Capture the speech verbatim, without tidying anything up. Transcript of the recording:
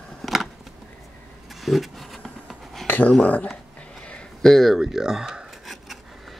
Come on. There we go.